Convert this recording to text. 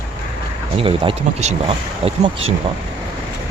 아닌가, 이거 night market인가? Night market인가?